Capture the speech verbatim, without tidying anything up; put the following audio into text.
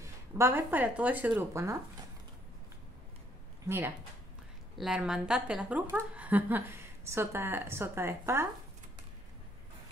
Va a haber para todo ese grupo, ¿no? Mira, la Hermandad de las Brujas, Sota, Sota de Espada.